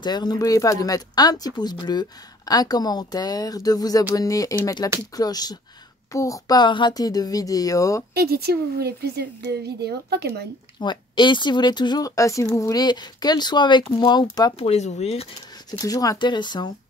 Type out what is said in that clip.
N'oubliez pas de mettre un petit pouce bleu, un commentaire, de vous abonner et mettre la petite cloche pour pas rater de vidéos. Et dites si vous voulez plus de vidéos Pokémon. Ouais. Et si vous voulez toujours, si vous voulez qu'elle soit avec moi ou pas pour les ouvrir, c'est toujours intéressant.